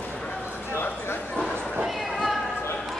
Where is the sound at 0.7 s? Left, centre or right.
Left.